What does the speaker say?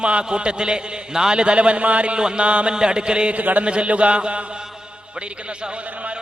ആ കൂട്ടത്തിലെ 4 തലവന്മാരിൽ ഒന്നാമന്റെ അടുക്കലേക്ക് കടന്നു ചെല്ലുക. ഇവിടെ ഇരിക്കുന്ന സഹോദരന്മാരോട്.